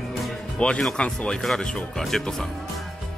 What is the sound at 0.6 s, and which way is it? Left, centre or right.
Speech, left.